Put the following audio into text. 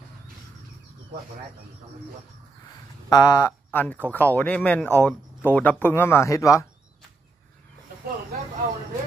ກວດບໍ່ໄດ້ ຕອນນີ້ຕ້ອງໄປກວດ. ອັນຂາວໆນີ້ແມ່ນເອົາໂຕດັບເພີງມາເຮັດຫວາ? ດັບເພີງກໍເອົາເດ້